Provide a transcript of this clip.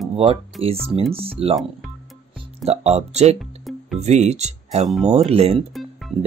What is means long? The object which have more length.